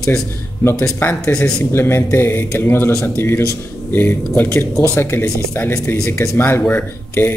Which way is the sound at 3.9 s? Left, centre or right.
Left.